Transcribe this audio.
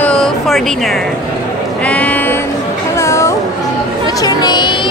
For dinner. And hello, what's your name?